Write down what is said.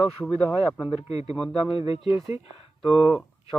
সুবিধা হয়, আপনাদেরকে ইতিমধ্যে আমি দেখিয়েছি। তো।